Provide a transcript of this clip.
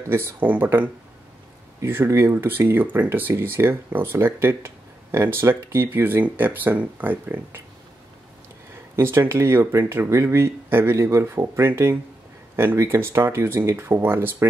This home button, you should be able to see your printer series here. Now select it and select keep using Epson iPrint. Instantly your printer will be available for printing and we can start using it for wireless printing.